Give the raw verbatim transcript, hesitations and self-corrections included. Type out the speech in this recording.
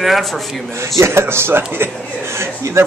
Down for a few minutes. Yes, you never.